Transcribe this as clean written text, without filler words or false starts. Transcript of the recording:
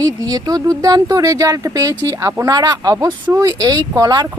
দিয়ে তো দুর্দান্ত রেজাল্ট পেয়েছি। আপনারা অবশ্যই এই কলার।